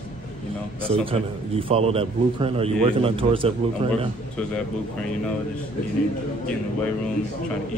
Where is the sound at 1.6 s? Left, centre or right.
Centre.